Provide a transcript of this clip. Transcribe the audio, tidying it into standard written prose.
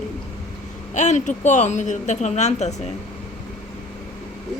এখন একটু কম দেখলাম রান্তাছে।